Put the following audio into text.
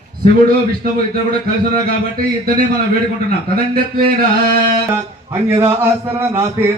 శివుడు విష్ణువు ఇద్దరు కూడా కలిసి ఉన్నారు కాబట్టి ఇద్దరిని మనం వేడుకుంటున్నాం. తదంగత్వేన అన్యదా ఆసరణ నాతే.